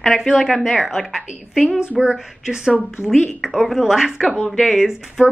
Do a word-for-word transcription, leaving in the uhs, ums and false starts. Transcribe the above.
And I feel like I'm there. Like I, things were just so bleak over the last couple of days. For